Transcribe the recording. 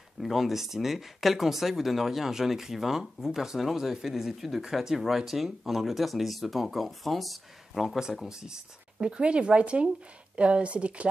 Une grande destinée. Quel conseil vous donneriez à un jeune écrivain? Vous, personnellement, vous avez fait des études de creative writing en Angleterre, ça n'existe pas encore en France. Alors en quoi ça consiste? Le creative writing, c'est des classes.